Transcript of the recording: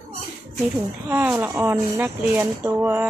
มีถุงเท้าละอ่อนนักเรียนตวย